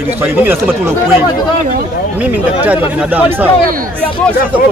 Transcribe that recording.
Mimi nasema tu ule ukweli. Mimi ni daktari wa binadamu, sawa? Sasa.